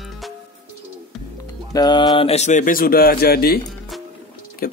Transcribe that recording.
Dan STB sudah jadi.